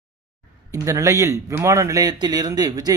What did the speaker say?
இந்த நிலையில் விமான நிலையத்தில் இருந்து விஜய்